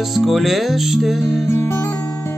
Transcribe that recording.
Sculește.